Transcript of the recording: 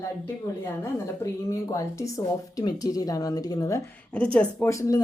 അടിപൊളിയാണ്. നല്ല premium quality soft മെറ്റീരിയലാണ് വന്നിരിക്കുന്നത്. അതിന്റെ ചെസ്റ്റ് പോർഷനിൽ.